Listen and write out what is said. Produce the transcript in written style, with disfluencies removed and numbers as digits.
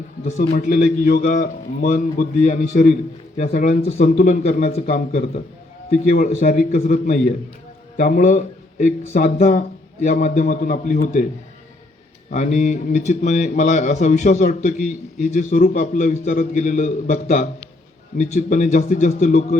जसं म्हटलेलं आहे की योगा मन, बुद्धी आणि शरीर या सगळ्यांचं संतुलन करण्याचं काम करतं. ती केवळ शारीरिक कसरत नाही आहे. त्यामुळं एक साधना या माध्यमातून आपली होते आणि निश्चितपणे मला असा विश्वास वाटतो की हे जे स्वरूप आपलं विस्तारत गेलेलं बघता निश्चितपणे जास्तीत जास्त लोक.